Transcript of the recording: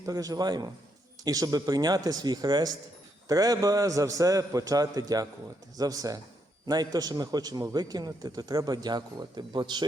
Переживаємо. І щоб прийняти свій хрест, треба за все почати дякувати. За все. Навіть те, що ми хочемо викинути, то треба дякувати. Бо що